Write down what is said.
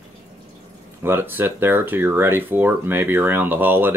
Let it sit there till you're ready for it, maybe around the holidays.